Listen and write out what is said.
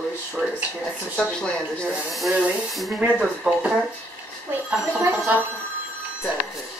Short I conceptually understand it. Really? We had those bowl cuts. Wait, where's my Exactly.